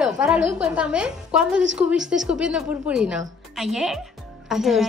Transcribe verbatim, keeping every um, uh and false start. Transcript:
Páralo y cuéntame, ¿cuándo descubriste Escupiendo Purpurina? Ayer. Hace dos.